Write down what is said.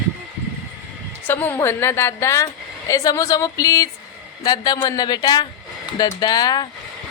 समू म्हण ना दादा. ए समू, समू, प्लीज दादा म्हण ना बेटा, दादा.